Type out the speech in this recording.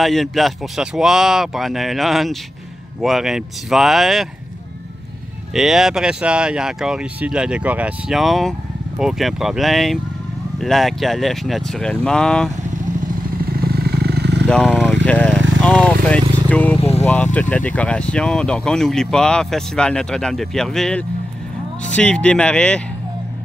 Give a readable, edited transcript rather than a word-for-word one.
Il y a une place pour s'asseoir, prendre un lunch, boire un petit verre. Et après ça, il y a encore ici de la décoration. Aucun problème. La calèche, naturellement. Donc, on fait un petit tour pour voir toute la décoration. Donc, on n'oublie pas, Festival Notre-Dame de Pierreville, Steve Desmarais.